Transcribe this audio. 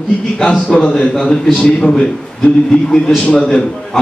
কি কি কাজ করা যায় তাদেরকে সেইভাবে যদি দিক নির্দেশনা দেন।